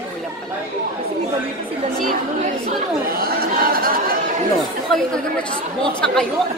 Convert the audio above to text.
Lang pala. Kasi may balita sila na Sino? Sino? Kayo talaga machismosa kayo.